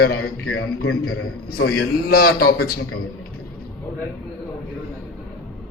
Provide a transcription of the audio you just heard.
ಆಗಕ್ಕೆ ಅನ್ಕೊಂತಾರೆ. ಸೊ ಎಲ್ಲ ಟಾಪಿಕ್ಸ್ನು ಕವರ್ ಮಾಡ್ತೀವಿ.